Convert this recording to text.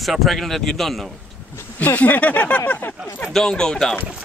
If you're pregnant and you don't know it, don't go down.